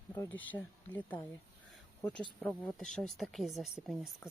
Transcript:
Вроді ще літає. Хочу спробувати ще ось такий засіб, мені сказали.